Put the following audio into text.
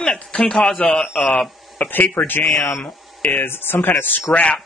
That can cause a paper jam is some kind of scrap.